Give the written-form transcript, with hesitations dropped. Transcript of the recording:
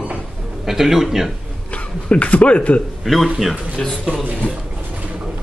Это лютня. Кто это? Лютня. Бесструнная.